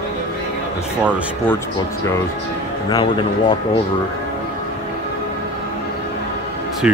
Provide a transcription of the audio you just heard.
as far as sports books goes. And now we're going to walk over to